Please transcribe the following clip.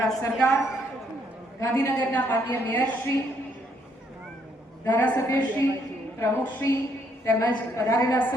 સરકાર, ગાંધીનગરના માનનીય મેયરશ્રી, ધારાસભ્યશ્રી, પ્રમુખશ્રી તેમજ પધારેલા.